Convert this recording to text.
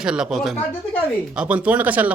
कशाला लपवताय मग? काढ देतो का आम्ही? आपण तोंड कशाला?